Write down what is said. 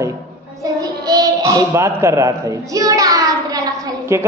कोई बात कर रहा था ये। जोड़ा। के?